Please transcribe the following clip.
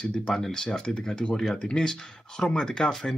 LCD panel σε αυτή την κατηγορία τιμής. Χρωματικά φαίνεται.